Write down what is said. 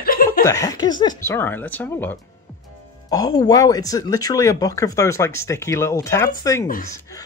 What the heck is this? It's all right, let's have a look. Oh, wow, it's literally a book of those like sticky little tab things.